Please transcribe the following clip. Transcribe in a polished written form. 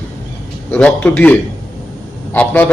রক্ত দিয়ে আপনার।